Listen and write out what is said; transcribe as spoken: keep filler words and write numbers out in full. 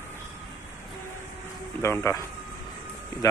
ഇതുകൊണ്ടാ.